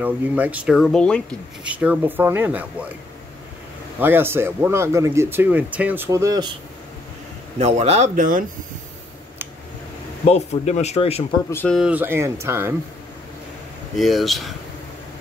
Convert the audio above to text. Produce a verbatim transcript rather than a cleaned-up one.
Know, you make steerable linkage, steerable front end that way. Like I said, we're not gonna get too intense with this. Now what I've done, both for demonstration purposes and time, is